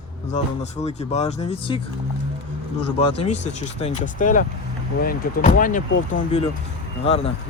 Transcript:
Ззаду у нас великий багажний відсік, дуже багато місця, чистенька стеля, легеньке тонування по автомобілю, гарна.